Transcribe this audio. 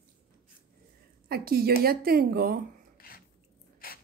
Aquí yo ya tengo.